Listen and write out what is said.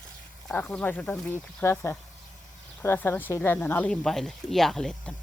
Aklıma şuradan bir iki pırasa. Pırasanın şeylerinden alayım baylı. İyi akıl ettim.